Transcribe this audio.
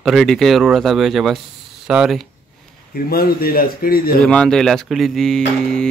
ریډي کوي وروره ته به چې بس ساري. کریمانو ته لاس کړی دی. کریمان ته لاس کړی دي.